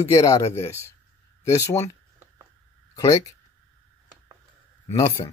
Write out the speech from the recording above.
You get out of this. This one, click, nothing.